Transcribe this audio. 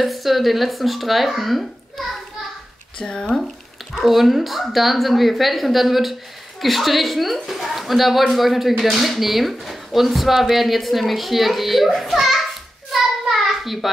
Den letzten Streifen. Da. Und dann sind wir hier fertig und dann wird gestrichen. Und da wollten wir euch natürlich wieder mitnehmen. Und zwar werden jetzt nämlich hier die